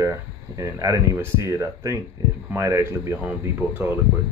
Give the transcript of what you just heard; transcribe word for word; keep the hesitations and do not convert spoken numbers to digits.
And I didn't even see it. I think it might actually be a Home Depot toilet, but.